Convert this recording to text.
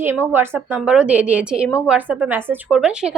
Imo WhatsApp নাম্বারও দিয়ে দিয়েছি, ইমো হোয়াটসঅ্যাপে মেসেজ করবেন, সেখানে।